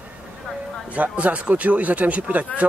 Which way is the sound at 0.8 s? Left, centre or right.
Right.